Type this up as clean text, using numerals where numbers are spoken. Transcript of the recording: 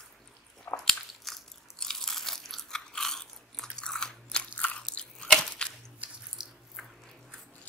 (no speech)